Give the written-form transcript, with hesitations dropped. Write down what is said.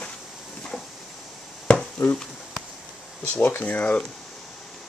Oop. Just looking at it.